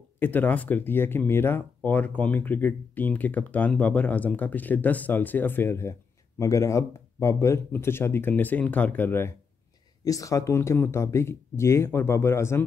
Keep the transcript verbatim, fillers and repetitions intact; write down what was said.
एतराफ़ करती है कि मेरा और कौमी क्रिकेट टीम के कप्तान बाबर आज़म का पिछले दस साल से अफेयर है, मगर अब बाबर मुझसे शादी करने से इनकार कर रहा है। इस खातून के मुताबिक ये और बाबर आज़म।